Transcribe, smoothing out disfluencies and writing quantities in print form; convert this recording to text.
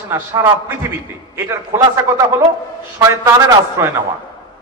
না সারা পৃথিবীতে। এটার খোলাসা কথা হলো শয়তানের আশ্রয় নেওয়া।